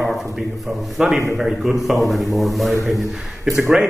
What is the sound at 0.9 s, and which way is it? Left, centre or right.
A man's voice, centre.